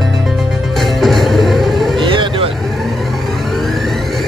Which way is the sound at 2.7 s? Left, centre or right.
Centre.